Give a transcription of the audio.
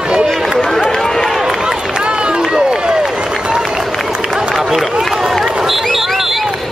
Apuro.